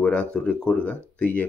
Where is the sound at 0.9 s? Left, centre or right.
Left.